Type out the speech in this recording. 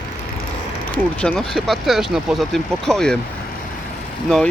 Kurczę, no chyba też, no poza tym pokojem. No.